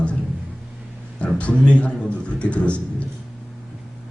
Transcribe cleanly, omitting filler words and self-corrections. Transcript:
사람이에요. 나는 분명히 하나님 음성을 그렇게 들었습니다.